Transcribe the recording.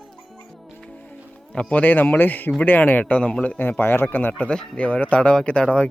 അപ്പോൾ അതേ നമ്മൾ ഇവിടെയാണ് കേട്ടോ നമ്മൾ പയറൊക്കെ നട്ടത്. ഇതേ ഓരോ തടവാക്കി.